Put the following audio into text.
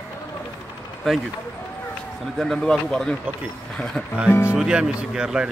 Thank you. സനിച്ചാൻ രണ്ട് വാക്ക് പറഞ്ഞു. Okay, സൂര്യ music കേരളയുടെ.